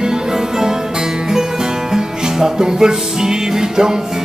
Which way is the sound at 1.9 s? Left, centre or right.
Centre.